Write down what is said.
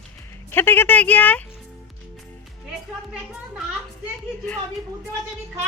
খেতে খেতে এগিয়ে আয়। পেছন পেছন নাচছে কিছু, আমি বুঝতে পারছি আমি।